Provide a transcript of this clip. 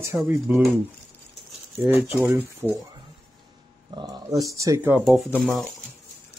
Terry Blue Air Jordan 4. Let's take both of them out.